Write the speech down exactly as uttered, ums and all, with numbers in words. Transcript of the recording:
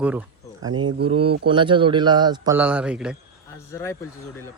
गुरु. आणि गुरु कोणाच्या जोडीला आज पळणार आहे इकडे? आज रायफलच्या जोडीला.